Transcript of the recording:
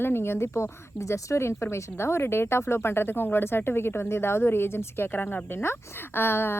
நீங்கள் வந்து இப்போது இது ஜஸ்ட் ஒரு இன்ஃபர்மேஷன் தான். ஒரு டேட்டா ஃப்ளோ பண்ணுறதுக்கு உங்களோட சர்டிஃபிகேட் வந்து ஏதாவது ஒரு ஏஜென்சி கேட்குறாங்க அப்படின்னா.